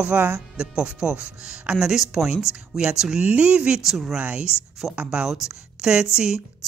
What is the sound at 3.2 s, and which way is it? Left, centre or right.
Speech, right.